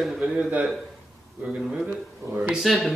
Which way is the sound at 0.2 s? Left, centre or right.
Right.